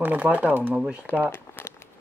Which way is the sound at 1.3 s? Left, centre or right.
Left.